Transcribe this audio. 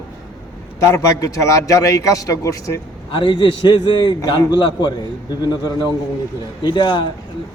তার ভাগ্য ছাড়া আর যারা এই কাজটা করছে। আর এই যে সে যে গানগুলা করে বিভিন্ন ধরনের অঙ্গভঙ্গি করে, এটা।